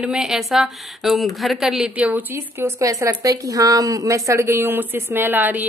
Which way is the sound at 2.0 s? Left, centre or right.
Right.